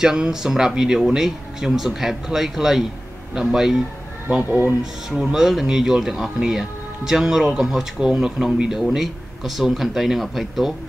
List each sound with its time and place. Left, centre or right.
0.0 s speech: centre
4.5 s speech: right
5.1 s speech: centre